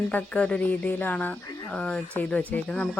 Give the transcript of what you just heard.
തക്ക ഒരു രീതിയിലാണ് ചെയ്തു വച്ചേക്കുന്നത്. നമുക്ക്.